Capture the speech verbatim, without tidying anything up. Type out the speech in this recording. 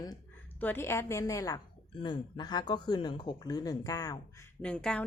ตัวที่แอดเน้นในหลัก หนึ่ง นะคะ ก็คือ หนึ่งหก หรือ หนึ่งเก้า หนึ่งเก้า